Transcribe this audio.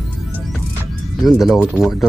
Yun, dalawang tumorder.